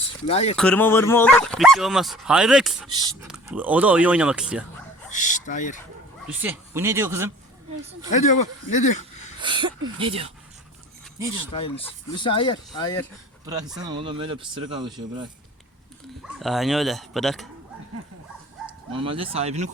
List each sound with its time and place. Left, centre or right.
0.3 s speech: centre
0.5 s speech: centre
5.0 s speech: centre
6.4 s speech: centre
8.1 s speech: centre
9.4 s speech: centre
11.5 s speech: centre
13.4 s speech: centre
16.4 s speech: centre
18.9 s speech: centre